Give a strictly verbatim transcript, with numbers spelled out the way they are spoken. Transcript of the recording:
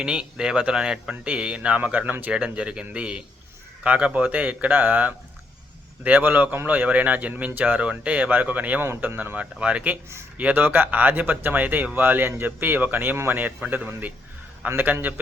దేవతలు అనేటువంటి నామకరణం చేయడం జరిగింది. కాకపోతే ఇక్కడ దేవలోకంలో ఎవరైనా జన్మించారు అంటే వారికి ఒక నియమం ఉంటుందన్నమాట. వారికి ఏదో ఒక ఆధిపత్యం అయితే ఇవ్వాలి అని చెప్పి ఒక నియమం అనేటువంటిది ఉంది. అందుకని చెప్పి.